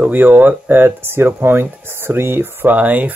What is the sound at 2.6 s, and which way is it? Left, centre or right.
Speech, right.